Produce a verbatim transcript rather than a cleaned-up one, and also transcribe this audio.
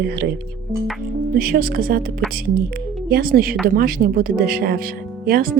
Гривні. Ну що сказати по ціні? Ясно, що домашнє буде дешевше. Ясно,